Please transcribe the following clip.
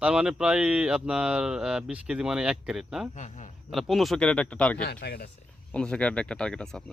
তার মানে প্রায় আপনার 20 কেজি মানে 1 ক্যারেট না? হ্যাঁ হ্যাঁ। তাহলে 1500 ক্যারেট একটা টার্গেট। হ্যাঁ, টার্গেট আছে। 1500 ক্যারেট একটা টার্গেট আছে আপনার।